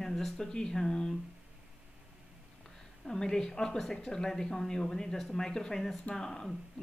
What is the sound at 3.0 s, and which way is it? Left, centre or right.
Speech, centre.